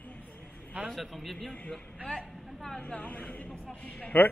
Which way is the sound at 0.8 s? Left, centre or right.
Centre.